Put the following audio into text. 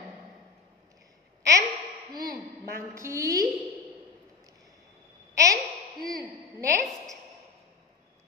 M, M, monkey. N, N, nest.